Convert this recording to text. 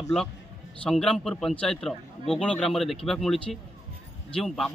Block Sangrampur ପଞ୍ଚାୟତର ଗୋଗୋଳ ଗ୍ରାମରେ ଦେଖିବାକୁ ମିଳିଛି, ଯେଉଁ ବାବା।